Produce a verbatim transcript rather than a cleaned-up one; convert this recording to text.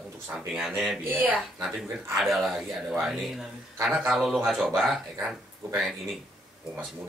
Untuk sampingannya biar Iya. nanti mungkin ada lagi, ada wah ini. Amin, amin. Karena kalau lo nggak coba, ya kan, gue pengen ini, gue masih muda.